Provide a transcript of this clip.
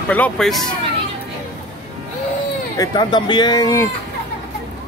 López. Están también.